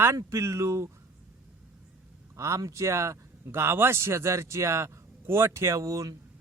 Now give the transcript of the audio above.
लहान पिल्लू आमच्या गावाशेजारच्या कोठ्याहून.